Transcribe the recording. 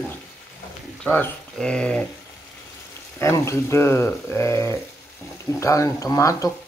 Just empty the Italian tomato.